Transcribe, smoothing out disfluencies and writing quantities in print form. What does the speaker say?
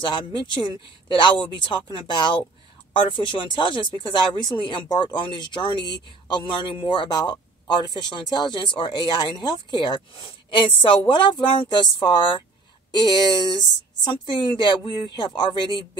I mentioned that I will be talking about artificial intelligence because I recently embarked on this journey of learning more about artificial intelligence, or AI, in healthcare. And so what I've learned thus far is something that we have already